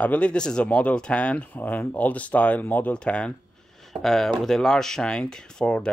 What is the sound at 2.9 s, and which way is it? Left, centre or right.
Speech, centre.